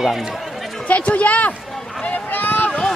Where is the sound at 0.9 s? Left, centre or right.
Left.